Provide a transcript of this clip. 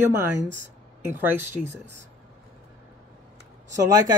Your minds in Christ Jesus. So like I